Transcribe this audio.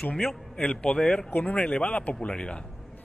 Asumió el poder con una elevada popularidad.